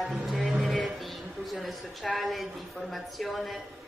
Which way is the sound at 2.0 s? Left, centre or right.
Centre.